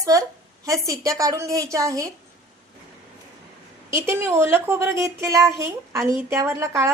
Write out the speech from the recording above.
ह्या सिट्या काढून घ्यायच्या आहेत. इथे मी ओलं खोबरं घेतलेलं आहे आणि त्यावरला काळा.